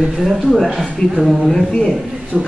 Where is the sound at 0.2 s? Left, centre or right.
Centre.